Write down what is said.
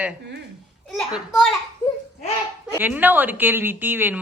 இல்ல போல. என்ன ஒரு கேள்வி, டீ வேணுமா?